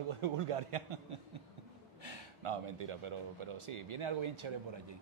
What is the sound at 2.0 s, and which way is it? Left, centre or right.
Speech, right.